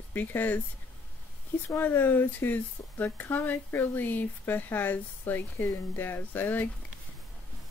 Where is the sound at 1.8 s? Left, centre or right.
Left.